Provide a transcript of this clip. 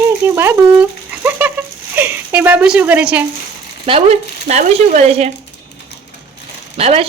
ગયું બાબુ. એ બાબુ શું કરે છે? બાબુ, બાબુ શું કરે છે? બાબા.